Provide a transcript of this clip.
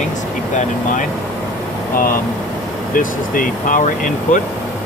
Keep that in mind. This is the power input.